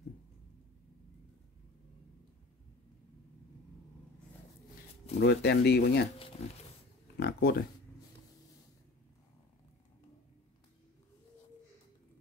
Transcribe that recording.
Một đôi Tendi bác nhá. Mã code này.